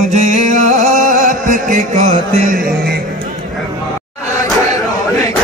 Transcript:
मुझे आपके कातिल ने।